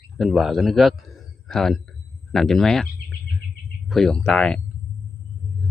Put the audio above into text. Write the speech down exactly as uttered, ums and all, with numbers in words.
Lên bờ cái nó rớt hên nằm trên mé phi bằng tay.